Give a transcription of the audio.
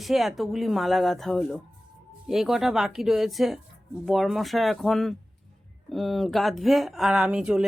এসে এতগুলি মালা গাঁথা হলো, এই কটা বাকি রয়েছে। বরমশাই এখন গাঁথবে আর আমি চলে।